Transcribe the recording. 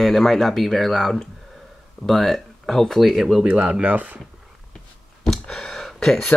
And it might not be very loud, but hopefully it will be loud enough.